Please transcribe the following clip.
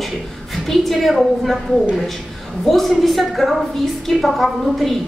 В Питере ровно полночь. 80 грамм виски пока внутри.